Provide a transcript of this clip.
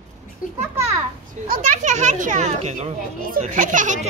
Papa! Oh, that's a hedgehog. Kangaroo. The tree kangaroo.